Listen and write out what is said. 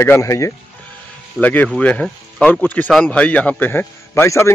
बैगन है ये लगे हुए हैं। और कुछ किसान भाई यहाँ पे हैं। भाई साहब।